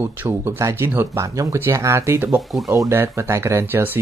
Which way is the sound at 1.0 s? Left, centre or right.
Right.